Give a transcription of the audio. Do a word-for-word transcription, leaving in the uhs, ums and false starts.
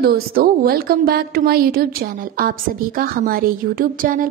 दोस्तों, welcome back to my YouTube channel. आप सभी का हमारे यूट्यूब चैनल।